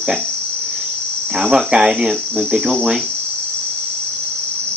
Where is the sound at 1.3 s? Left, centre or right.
Centre.